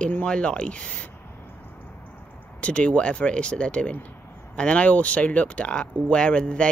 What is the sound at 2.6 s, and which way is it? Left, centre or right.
Speech, left.